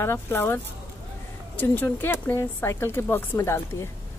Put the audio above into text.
सारा फ्लावर चुन चुन के अपने साइकिल के बॉक्स में डालती है।